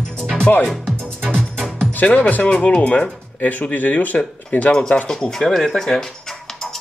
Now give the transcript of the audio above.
Poi, se noi abbassiamo il volume e su Didgeridoo spingiamo il tasto cuffia, vedete che